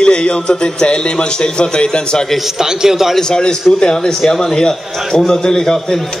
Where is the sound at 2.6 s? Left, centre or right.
Centre.